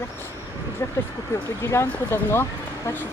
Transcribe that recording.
Вже хтось купив ту ділянку давно. Бачите.